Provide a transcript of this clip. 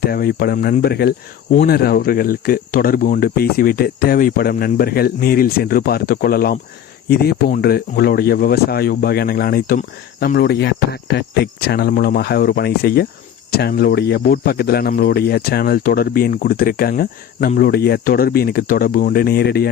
தேவைப்படும் நண்பர்கள் ஓனர் அவர்களுக்கு தொடர்பு கொண்டு பேசிவிட்டு தேவைப்படும் நண்பர்கள் நேரில் சென்று பார்த்து கொள்ளலாம். இதே போன்று உங்களுடைய விவசாய உபகரணங்கள் அனைத்தும் நம்மளுடைய tractor tech channel மூலமாக விற்பனை செய்ய சேனலுடைய போர்ட் பக்கத்தில் நம்மளுடைய சேனல் தொடர்பு எண் கொடுத்துருக்காங்க. நம்மளுடைய தொடர்பு எண்ணுக்கு தொடர்பு கொண்டு நேரடியாக.